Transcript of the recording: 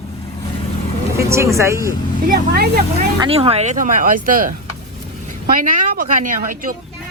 Fishing ใส่อีก เรียกไว้เรียกไว้ อันนี้หอยได้ทำไม oyster หอยน้าบ่ค่ะเนี่ยหอยจุบ